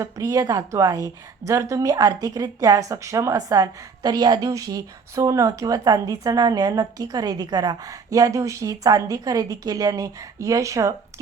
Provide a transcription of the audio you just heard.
प्रिय धातू आहे. जर तुम्ही आर्थिकरित्या सक्षम असाल तर या दिवशी सोनं किंवा चांदीचं नाणं नक्की खरेदी करा. या दिवशी चांदी खरेदी केल्याने यश.